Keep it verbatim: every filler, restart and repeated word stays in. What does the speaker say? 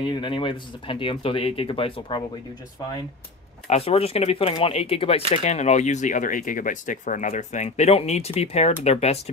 Need it anyway. This is a Pentium, so the eight gigabytes will probably do just fine. Uh, so we're just gonna be putting one eight gigabyte stick in, and I'll use the other eight gigabyte stick for another thing. They don't need to be paired. They're best to